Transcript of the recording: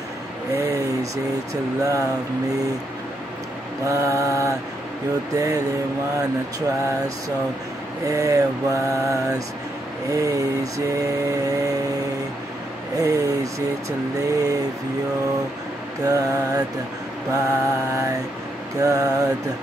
Easy to love me, but you didn't wanna try, so it was easy, easy to leave you. Goodbye, goodbye.